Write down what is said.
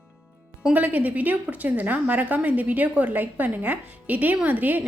உங்களுக்கு இந்த வீடியோ பிடிச்சிருந்துன்னா மறக்காமல் இந்த வீடியோக்கு ஒரு லைக் பண்ணுங்கள். இதே மாதிரியே.